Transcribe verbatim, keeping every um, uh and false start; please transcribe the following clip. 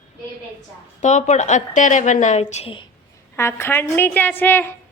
બે બે ચા. તો પણ અત્યારે બનાવે છે. આ ખાંડની ચા છે.